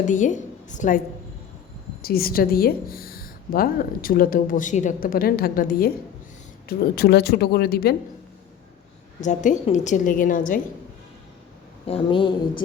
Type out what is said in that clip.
দিয়ে স্লাইস চিজটা দিয়ে বা চুলাতেও বসিয়ে রাখতে পারেন ঢাকনা দিয়ে। চুলা ছোটো করে দিবেন যাতে নিচে লেগে না যায়। আমি এই যে।